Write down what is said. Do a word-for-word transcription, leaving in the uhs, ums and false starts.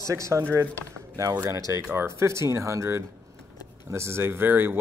six hundred. Now we're gonna take our fifteen hundred, and this is a very